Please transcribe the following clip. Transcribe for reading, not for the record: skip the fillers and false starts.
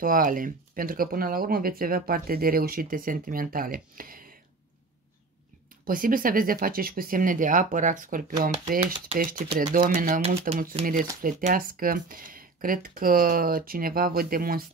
Pentru că până la urmă veți avea parte de reușite sentimentale. Posibil să aveți de face și cu semne de apă, rac, scorpion, pești, pești predomină, multă mulțumire sufletească. Cred că cineva vă demonstrează.